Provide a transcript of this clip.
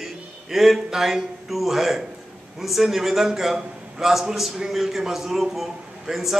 892 है। उनसे निवेदन कर बिलासपुर स्पिनिंग मिल के मजदूरों को पेंशन।